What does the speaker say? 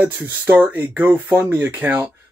To start a GoFundMe account.